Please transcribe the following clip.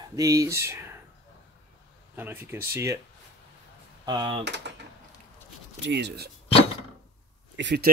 These, I don't know if you can see it. Jesus. If you take